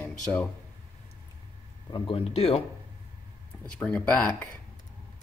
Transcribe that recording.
So what I'm going to do is bring it back.